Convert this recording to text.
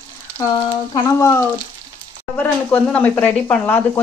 கனவா கவரனுக்கு வந்து நம்ம இப்போ ரெடி பண்ணலாம். அது.